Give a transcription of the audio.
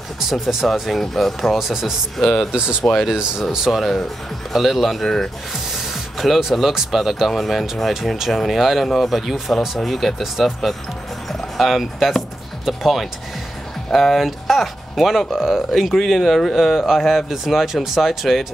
Synthesizing processes. This is why it is sort of a little under closer looks by the government right here in Germany. I don't know about you fellows how you get this stuff, but that's the point. And one of ingredient I have is natrium citrate.